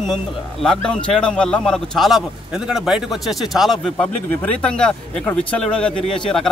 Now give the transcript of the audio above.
ముందు లాక్డౌన్ చేయడం వల్ల మనకు చాలా, ఎందుకంటే బయటకు వచ్చేసి చాలా పబ్లిక్ విపరీతంగా ఇక్కడ విచ్చలవిడిగా తిరిగేసి రకరకాల.